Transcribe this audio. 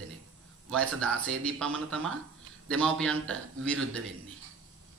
දෙනෙක්. වයස 16 දී පමණ තමා දෙමව්පියන්ට විරුද්ධ වෙන්නේ.